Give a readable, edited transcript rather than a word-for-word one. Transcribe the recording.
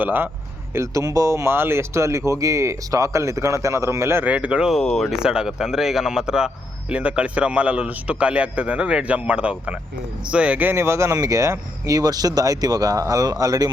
ಇಲ್ಲಿ ತುಂಬ ಮಾಲ್ ಎಷ್ಟು ಅಲ್ಲಿಗೆ ಹೋಗಿ ಸ್ಟಾಕಲ್ಲಿ ನಿಂತ್ಕೊಳತ್ತೆ ಅನ್ನೋದ್ರ ಮೇಲೆ ರೇಟ್ಗಳು ಡಿಸೈಡ್ ಆಗುತ್ತೆ. ಅಂದರೆ ಈಗ ನಮ್ಮ ಹತ್ರ ಇಲ್ಲಿಂದ ಕಳಿಸಿರೋ ಮಾಲ್ ಅಲ್ಲಷ್ಟು ಖಾಲಿ ಆಗ್ತದೆ ಅಂದರೆ ರೇಟ್ ಜಂಪ್ ಮಾಡ್ತಾ ಹೋಗ್ತಾನೆ. ಸೊ ಎಗೇನ್ ಇವಾಗ ನಮಗೆ ಈ ವರ್ಷದ್ದು ಆಯ್ತು, ಇವಾಗ ಆಲ್ರೆಡಿ.